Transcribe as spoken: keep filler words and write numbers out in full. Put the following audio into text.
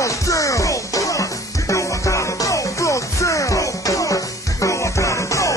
Down. You know I gotta go. Down. You know I gotta go.